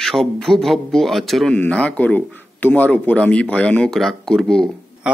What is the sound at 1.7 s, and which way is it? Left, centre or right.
Speech, left.